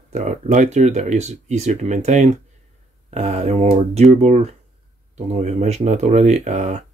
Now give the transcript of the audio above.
They are lighter, they're easier to maintain, they're more durable. Don't know if I mentioned that already.